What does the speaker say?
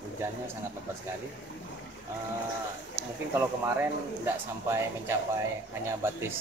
Hujannya sangat lebat sekali. Mungkin kalau kemarin tidak sampai mencapai hanya batis.